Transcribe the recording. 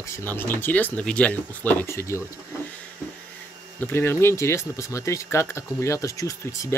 Нам же не интересно в идеальных условиях все делать. Например, мне интересно посмотреть, как аккумулятор чувствует себя.